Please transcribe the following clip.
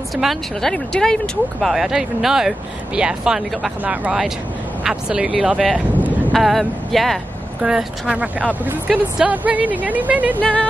Monster Mansion. Did I even talk about it? I don't even know. But yeah, finally got back on that ride. Absolutely love it. Yeah, I'm gonna try and wrap it up because it's gonna start raining any minute now.